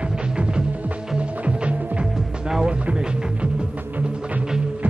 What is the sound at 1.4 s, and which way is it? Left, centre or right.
Music, right.